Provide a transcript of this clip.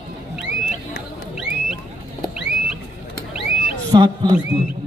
7 + 2.